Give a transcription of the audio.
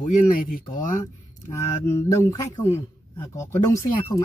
Phổ Yên này thì có đông khách không? Có đông xe không?